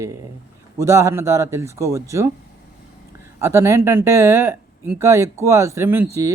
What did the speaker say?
ఉదాహరణ ద్వారా తెలుసుకోవచ్చు. అతను ఏంటంటే ఇంకా ఎక్కువ శ్రమించి.